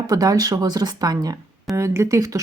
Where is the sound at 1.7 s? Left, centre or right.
Right.